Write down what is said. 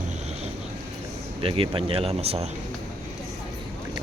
Biar agi panjai lah masa.